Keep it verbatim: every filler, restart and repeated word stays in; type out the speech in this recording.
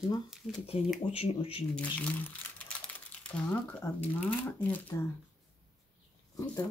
Видите, они очень-очень нежные. Так, одна это... Ну, да.